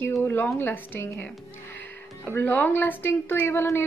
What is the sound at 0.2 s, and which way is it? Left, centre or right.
Speech, left.